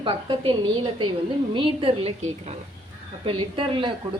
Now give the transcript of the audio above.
பக்கத்தின் நீளத்தை வந்து மீட்டரில் கேட்குறாங்க. அப்போ லிட்டரில்.